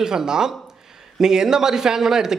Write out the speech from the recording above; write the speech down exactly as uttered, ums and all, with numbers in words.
Fan தான். நீங்கள் எந்த மாதிரி ஃபேன் வேணால் எடுத்து.